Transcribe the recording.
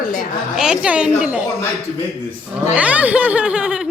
ഏറ്റവും എൻഡില്. All night to make this.